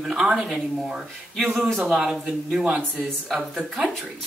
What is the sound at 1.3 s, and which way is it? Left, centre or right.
Speech, centre.